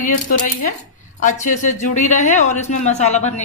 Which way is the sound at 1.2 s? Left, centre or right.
Left.